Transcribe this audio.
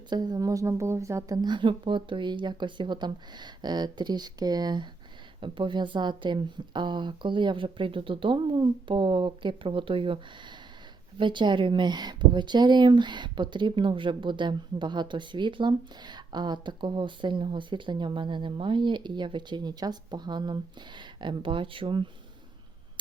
Це можна було взяти на роботу і якось його там трішки пов'язати. А коли я вже прийду додому, поки приготую вечерю, ми повечеряємо, потрібно вже буде багато світла, а такого сильного освітлення в мене немає, і я в вечірній час погано бачу.